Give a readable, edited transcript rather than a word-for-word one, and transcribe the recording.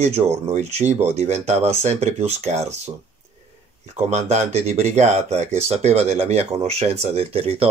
Giorno il cibo diventava sempre più scarso. Il comandante di brigata, che sapeva della mia conoscenza del territorio,